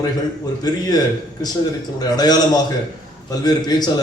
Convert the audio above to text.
முறைகள் ஒரு பெரிய கிருஷ்ணகிரித்தினுடைய அடையாளமாக பல்வேறு பேச்சாளர்.